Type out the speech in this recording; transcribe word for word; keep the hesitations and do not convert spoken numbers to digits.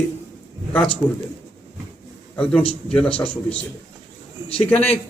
কাজ করবেন একজন জেলা শাসক হিসেবে, সেখানে।